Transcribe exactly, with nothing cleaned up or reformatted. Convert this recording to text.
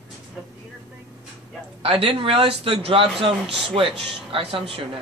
The theater thing? Yeah. I didn't realize the drop zone switched. Alright, so I'm shooting.